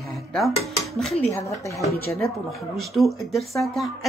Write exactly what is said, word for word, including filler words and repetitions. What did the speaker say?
هكذا نخليها نغطيها بجنب ونروح نوجدوا الدرسه تاع.